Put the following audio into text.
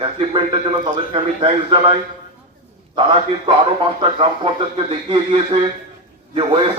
অ্যাচিভমেন্টের জন্য তাদেরকে আমি thanks জানাই। তারা কিন্তু আরো 5টা গ্রাম পঞ্চায়েতকে দেখিয়ে দিয়েছে যে ওয়েস্ট।